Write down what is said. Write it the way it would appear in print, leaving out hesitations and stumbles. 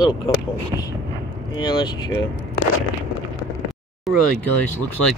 Little cup holders. Yeah, that's true. Alright guys, looks like